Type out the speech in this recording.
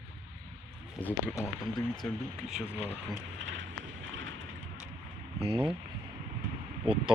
О, там дивіться, люки ще зверху. Ну, от.